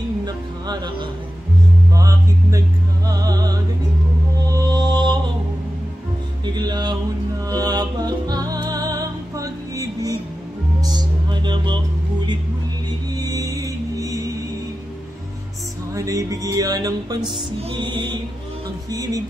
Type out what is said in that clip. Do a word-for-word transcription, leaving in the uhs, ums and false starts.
Nakaraan, bakit nagkaganito? Naglaho na ba ang pag-ibig mo? Sana maulit muli. Sana'y bigyan ng pansin ang himig.